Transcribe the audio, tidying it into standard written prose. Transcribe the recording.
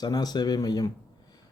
ஜன சேவை மையம்.